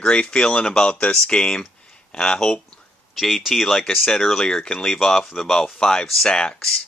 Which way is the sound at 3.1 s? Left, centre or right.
Centre.